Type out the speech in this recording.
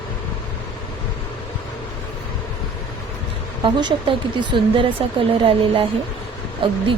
पाहू शकता किती सुंदर असा कलर आलेला आहे. अगदी.